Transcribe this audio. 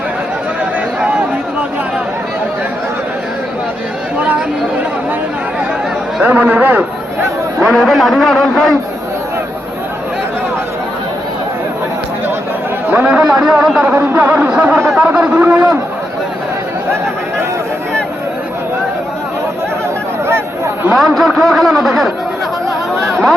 এ মনির ভাই, মনির ভাই, লাডি আনন্দ ভাই, মনির ভাই, লাডি আনন্দ, তাড়াতাড়ি আবার বিশ্রাম করতে, তাড়াতাড়ি দূর হয়ে মঞ্চের কেউ খেলা না দেখেন।